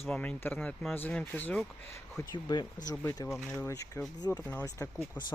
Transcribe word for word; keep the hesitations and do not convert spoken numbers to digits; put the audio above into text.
З вами інтернет-магазин М Т З ОК. Хотів би зробити вам невеличкий обзор на ось таку косарку.